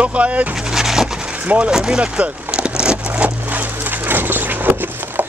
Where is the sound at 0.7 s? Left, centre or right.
Centre.